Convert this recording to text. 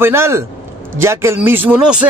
Penal, ya que el mismo no se